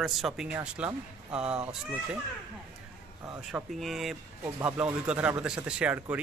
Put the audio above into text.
শপিংয়ে আসলাম অসলোতে। শপিংয়ে ভাবলাম অভিজ্ঞতাটা আপনাদের সাথে শেয়ার করি।